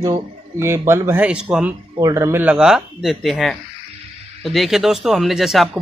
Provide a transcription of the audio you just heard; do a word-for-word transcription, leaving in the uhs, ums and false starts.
जो ये बल्ब है इसको हम होल्डर में लगा देते हैं। तो देखिए दोस्तों, हमने जैसे आपको।